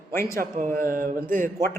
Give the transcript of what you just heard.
Wine ஷாப்பை வந்து quarter.